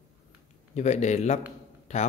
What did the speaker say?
Như vậy để lắp tháo.